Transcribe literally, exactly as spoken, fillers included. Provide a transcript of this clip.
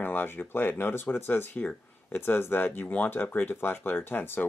And allows you to play it. Notice what it says here. It says that you want to upgrade to Flash Player ten. So